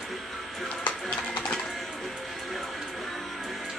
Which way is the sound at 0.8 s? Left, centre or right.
Left.